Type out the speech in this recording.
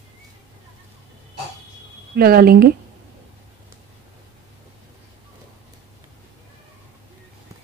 लगा लेंगे।